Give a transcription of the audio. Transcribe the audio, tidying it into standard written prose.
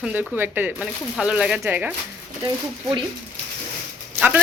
সুন্দর, খুব একটা মানে খুব ভালো লাগার জায়গা, এটা আমি খুব পড়ি। আপনাদের।